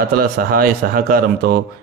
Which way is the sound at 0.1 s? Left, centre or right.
Right.